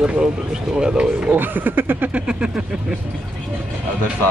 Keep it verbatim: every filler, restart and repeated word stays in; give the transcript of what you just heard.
कर रहा हूँ तो कुछ तो फायदा होएगा। अब तो।